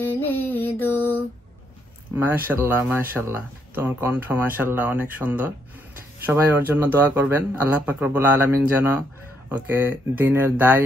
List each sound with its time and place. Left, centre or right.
0.0 s music: centre
2.1 s speech: centre